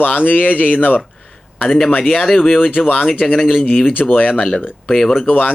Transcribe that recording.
വാങ്ങുകയോ ചെയ്യുന്നവർ അതിന്റെ മര്യാദ ഉപയോഗിച്ച് വാങ്ങിച്ചെങ്ങനെങ്കിലും ജീവിച്ചു പോയാൽ നല്ലത്. ഇപ്പോൾ ഇവർക്ക്.